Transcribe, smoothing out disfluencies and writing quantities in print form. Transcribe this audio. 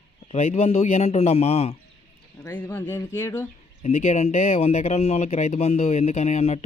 రైతు బంధు ఏనంటుండమ్మా? రైతు బంధు ఎందుకు ఏడు? ఎందుకేడంటే 100 ఎకరాల ఉన్న వాళ్ళకి రైతు బంధు ఎందుకని అన్నట్టు.